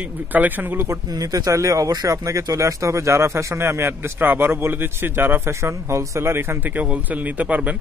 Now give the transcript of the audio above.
কালেকশনগুলো নিতে চাইলে অবশ্যই আপনাকে চলে আসতে হবে যারা ফ্যাশনে। আমি অ্যাড্রেসটা আবারও বলে দিচ্ছি, যারা ফ্যাশন হোলসেলার, এখান থেকে হোলসেল নিতে পারবেন।